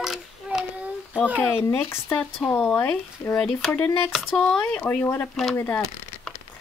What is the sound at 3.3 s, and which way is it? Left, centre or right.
Speech, centre.